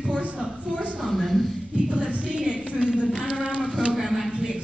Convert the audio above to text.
Forced on them. People have seen it through the Panorama program actually.